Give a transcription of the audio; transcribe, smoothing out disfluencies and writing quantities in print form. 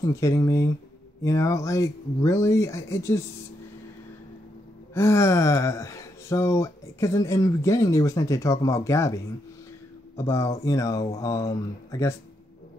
Kidding me? You know, like, really? It just... So, because in the beginning they were sitting there talking about Gabby, about, you know, I guess